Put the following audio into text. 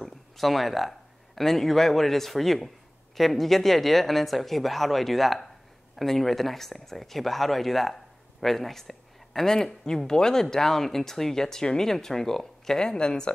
Something like that. And then you write what it is for you. Okay, you get the idea, and then it's like, okay, but how do I do that? And then you write the next thing. It's like, okay, but how do I do that? You write the next thing. And then you boil it down until you get to your medium-term goal, okay? And then it's like,